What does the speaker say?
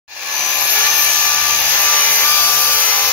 (no speech)